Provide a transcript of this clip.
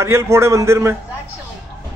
नारियल फोड़े मंदिर में।